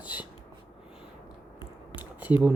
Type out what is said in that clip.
T분의.